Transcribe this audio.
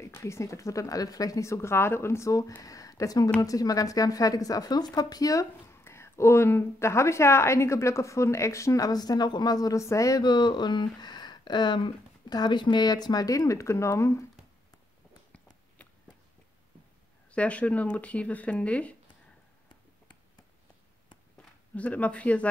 Ich weiß nicht, das wird dann alles vielleicht nicht so gerade und so. Deswegen benutze ich immer ganz gern fertiges A5-Papier. Und da habe ich ja einige Blöcke von Action, aber es ist dann auch immer so dasselbe. Und da habe ich mir jetzt mal den mitgenommen. Sehr schöne Motive, finde ich. Das sind immer 4 Seiten.